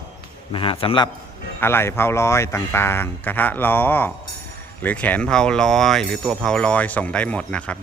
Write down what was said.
นะฮะสำหรับอะไหล่เพลาลอยต่างๆ กระทะล้อ หรือแขนเพลาลอย หรือตัวเพลาลอยส่งได้หมดนะครับ